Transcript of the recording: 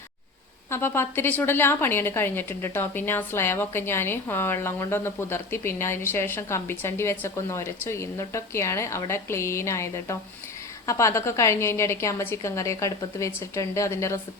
അപ്പോൾ പത്തിരി ചുടൽ ആ പണിയാണ് കഴിഞ്ഞിട്ടുണ്ട് കേട്ടോ. പിന്നെ ആ സ്ലേവൊക്കെ ഞാൻ വെള്ളം കൊണ്ടൊന്ന് പുതർത്തി. പിന്നെ അതിന് ശേഷം കമ്പിച്ചണ്ടി വെച്ചൊക്കെ ഒന്ന് ഉരച്ചു. എന്നിട്ടൊക്കെയാണ് അവിടെ ക്ലീൻ ആയത് കേട്ടോ. അപ്പോൾ അതൊക്കെ കഴിഞ്ഞ് അതിന്റെ ഇടയ്ക്ക് അമ്മ ചിക്കൻ കറിയൊക്കെ അടുപ്പത്ത് വെച്ചിട്ടുണ്ട്. അതിന്റെ റെസിപ്പി.